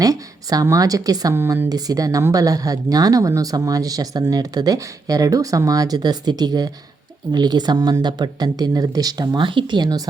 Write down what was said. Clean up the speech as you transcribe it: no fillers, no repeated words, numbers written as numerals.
ಸಮಾಜಕ್ಕೆ ಸಂಬಂಧಿಸಿದ ನಂಬಲರ್ಹ ಜ್ಞಾನವನ್ನು ಸಮಾಜಶಾಸ್ತ್ರ ನೀಡ್ತದೆ. ಎರಡು, ಸಮಾಜದ ಸ್ಥಿತಿಗಳಿಗೆ ಸಂಬಂಧಪಟ್ಟಂತೆ ನಿರ್ದಿಷ್ಟ ಮಾಹಿತಿಯನ್ನು.